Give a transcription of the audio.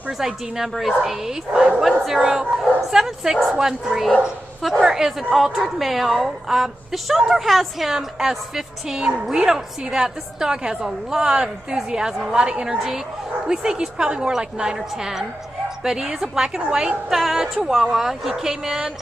Flipper's ID number is A5107613. Flipper is an altered male. The shelter has him as 15. We don't see that. This dog has a lot of enthusiasm, a lot of energy. We think he's probably more like 9 or 10. But he is a black and white Chihuahua. He came in.